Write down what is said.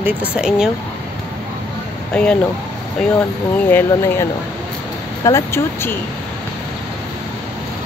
Dito sa inyo. Ayan o. Ayun, yung yellow na yan o. Kalachuchi.